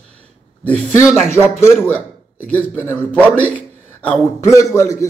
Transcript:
They feel Nigeria played well against Benin Republic, and we played well against